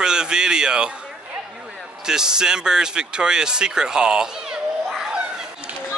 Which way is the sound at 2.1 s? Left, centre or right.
Centre.